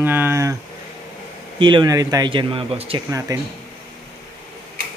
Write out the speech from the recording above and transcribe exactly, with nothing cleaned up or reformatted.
Uh, ilaw na rin tayo dyan mga boss. Check natin.